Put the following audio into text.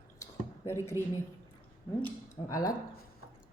Very creamy. Ang alat.